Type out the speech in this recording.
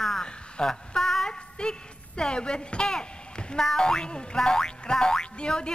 อ่ะ Five six seven eight มาวิ่งกลับกลับเดียว。